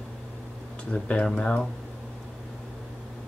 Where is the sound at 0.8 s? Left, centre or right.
Left.